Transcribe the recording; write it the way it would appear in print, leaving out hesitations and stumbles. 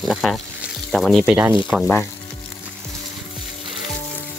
นะคะ แต่วันนี้ไปด้านนี้ก่อนบ้าง